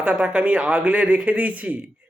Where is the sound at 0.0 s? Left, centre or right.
Right.